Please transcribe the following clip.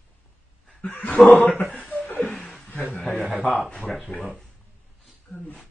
看起来他有点害怕了，不敢说了。